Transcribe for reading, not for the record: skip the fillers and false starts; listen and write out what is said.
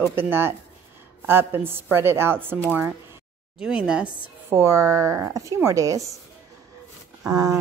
Open that up and spread it out some more. Doing this for a few more days.